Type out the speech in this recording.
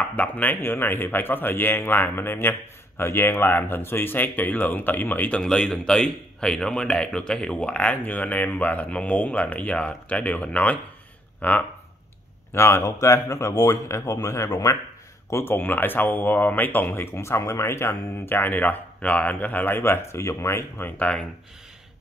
Đập nát như thế này thì phải có thời gian làm anh em nha. Thời gian làm Thịnh suy xét kỹ lưỡng tỉ mỉ từng ly từng tí thì nó mới đạt được cái hiệu quả như anh em và Thịnh mong muốn, là nãy giờ cái điều Thịnh nói. Đó. Rồi ok, rất là vui, iPhone 12 Pro Max. Cuối cùng lại sau mấy tuần thì cũng xong cái máy cho anh trai này rồi. Rồi anh có thể lấy về sử dụng máy hoàn toàn.